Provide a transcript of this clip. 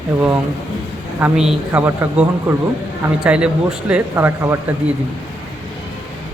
এবং আমি খাবারটা গ্রহণ করব। আমি চাইলে বসলে তারা খাবারটা দিয়ে দিবে।